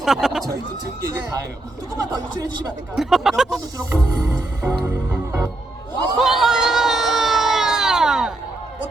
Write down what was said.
저희도 들은 게 이게 다예요. 조금만 더 유출해 주시면 안 될까요? 몇 번 더 들어보세요. 와!